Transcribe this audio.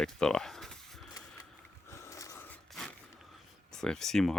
Гектара. Все, всім.